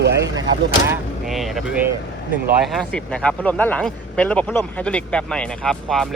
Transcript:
วยๆนะครับลูกค้านี่ WA 150 นะครับพัดลมด้านหลังเป็นระบบพัดลมไฮดรอลิกแบบใหม่นะครับความ